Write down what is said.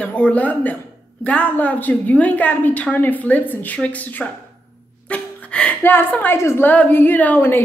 Or love them. God loves you. You ain't got to be turning flips and tricks to try. Now, if somebody just love you, you know, and they